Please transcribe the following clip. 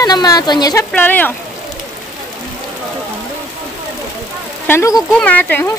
Nó mà tụi nhà sắp lên đi rồi. Sáng lúc cô mà chuyện hút.